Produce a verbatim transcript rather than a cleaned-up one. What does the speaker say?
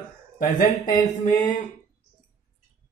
Present tense में।